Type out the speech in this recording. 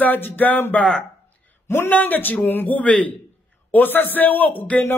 Agigamba munnange Kirungube osazeewo okugenda.